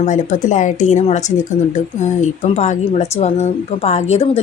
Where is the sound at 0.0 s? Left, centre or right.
Left.